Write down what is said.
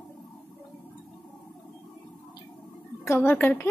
Cover करके।